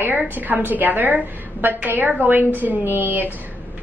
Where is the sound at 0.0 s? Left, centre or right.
Right.